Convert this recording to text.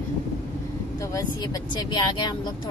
तो बस ये बच्चे भी आ गए, हम लोग।